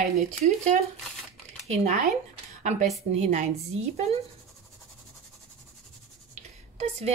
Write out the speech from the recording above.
Eine Tüte hinein, am besten hinein sieben. Das